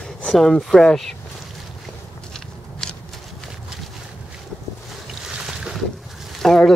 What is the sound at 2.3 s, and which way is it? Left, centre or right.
Walk, centre.